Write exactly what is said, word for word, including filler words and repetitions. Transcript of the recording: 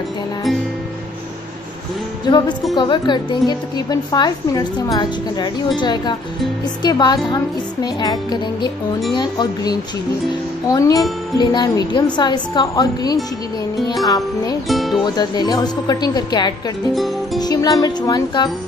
देना है। जब आप इसको कवर कर देंगे तकरीबन फाइव मिनट्स में हमारा चिकन रेडी हो जाएगा। इसके बाद हम इसमें ऐड करेंगे ओनियन और green chilli. Onion लेना है मीडियम साइज़ का और ग्रीन चिली लेनी है आपने दो अदद ले लें और उसको कटिंग करके ऐड कर दें। शिमला मिर्च वन कप।